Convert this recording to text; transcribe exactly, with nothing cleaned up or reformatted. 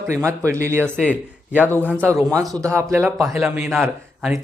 प्रेमात पडलेली असेल. या दोघांचा रोमांस सुद्धा आपल्याला पाहायला मिळणार आणि.